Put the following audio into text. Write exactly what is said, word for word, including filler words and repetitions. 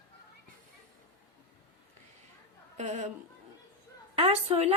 Ee, eğer söyler.